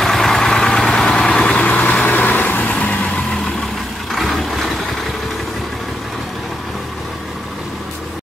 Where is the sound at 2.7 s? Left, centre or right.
Centre.